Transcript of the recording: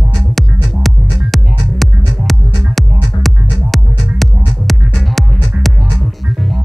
(no speech)